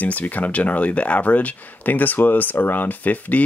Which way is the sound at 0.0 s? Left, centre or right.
Left.